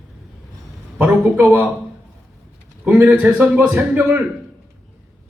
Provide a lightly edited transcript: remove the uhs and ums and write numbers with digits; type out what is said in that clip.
바로 국가와 국민의 재산과 생명을